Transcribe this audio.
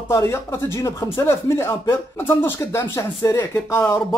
البطارية راه تجينا ب 5000 ملي امبير، ما تنظنش كدعم الشحن السريع، كيبقى ربما.